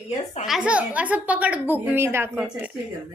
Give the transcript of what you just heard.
असं असं पकड बुक, मी दाखवते.